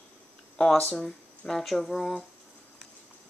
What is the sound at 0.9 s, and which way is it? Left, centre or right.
Speech, centre.